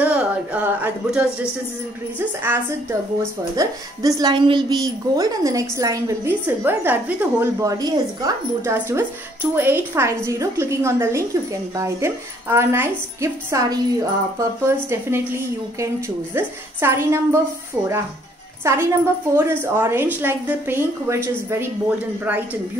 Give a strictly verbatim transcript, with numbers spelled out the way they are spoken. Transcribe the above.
Uh, uh, the buta's distance increases as it uh, goes further. This line will be gold and the next line will be silver. That way the whole body has got butas to it. two eight five zero. Clicking on the link, you can buy them. Uh, nice gift sari uh, purpose, definitely you can choose this. Sari number four. Ah. Sari number four is orange like the pink, which is very bold and bright and beautiful.